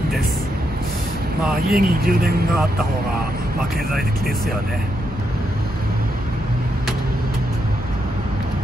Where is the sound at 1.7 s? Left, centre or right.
Right.